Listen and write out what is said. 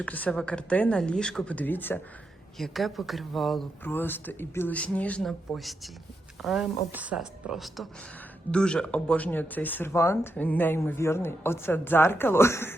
Красива картина, ліжко, подивіться, яке покривало просто і білосніжна постіль. I'm obsessed просто. Дуже обожнюю цей сервант, він неймовірний. Оце дзеркало.